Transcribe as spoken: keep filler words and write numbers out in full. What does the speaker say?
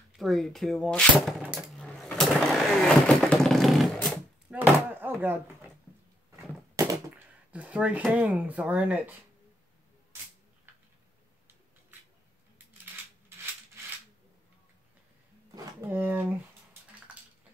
Three, two, one. No, oh god. The Three Kings are in it. And